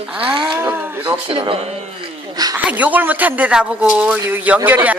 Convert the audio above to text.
이렇게 내려가요. 아, 욕을 못한대 나보고 연결이.